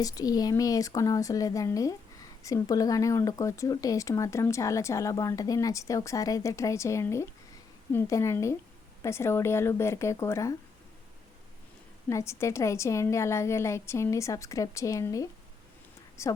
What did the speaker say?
ఏమీ వేసుకునే అవసరం లేదండి, సింపుల్గానే వండుకోవచ్చు. టేస్ట్ మాత్రం చాలా చాలా బాగుంటుంది. నచ్చితే ఒకసారి అయితే ట్రై చేయండి. ఇంతేనండి పెసర వడియాలు బీరకాయ కూర. నచ్చితే ట్రై చేయండి, అలాగే లైక్ చేయండి, సబ్స్క్రైబ్ చేయండి.